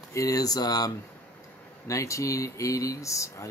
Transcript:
It is 1980s.